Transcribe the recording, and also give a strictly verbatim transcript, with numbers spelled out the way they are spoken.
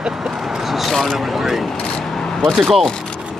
This is song number three. What's it called?